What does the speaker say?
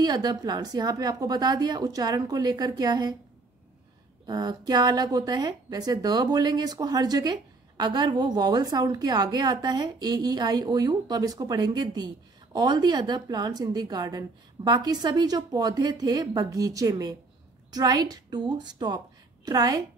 Other plants, यहाँ पे आपको बता दिया उच्चारण को लेकर क्या है, क्या अलग होता है। वैसे the बोलेंगे इसको हर जगह, अगर वो वॉवल साउंड के आगे आता है AEIOU तो अब इसको पढ़ेंगे the. All the other plants in the garden, बाकी सभी जो पौधे थे बगीचे में। Tried to stop, try.